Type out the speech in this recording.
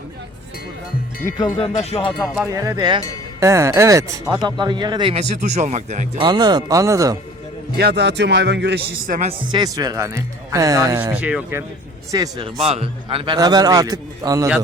Yıkıldığında şu hataplar yere değer. Evet. Hatapların yere değmesi tuş olmak demektir. Anladım, anladım. Ya da atıyorum hayvan güreş istemez, ses verir hani. Hani daha hiçbir şey yokken ses verir, bağırır. Hani ben hazır değilim. Ben artık anladım. Ya.